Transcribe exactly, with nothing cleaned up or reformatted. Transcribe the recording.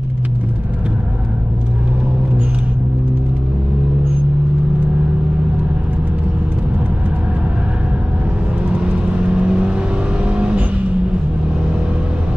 (no speech)